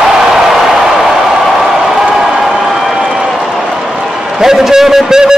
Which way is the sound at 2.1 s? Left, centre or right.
Right.